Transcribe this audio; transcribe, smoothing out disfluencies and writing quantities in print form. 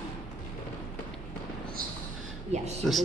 Yes. This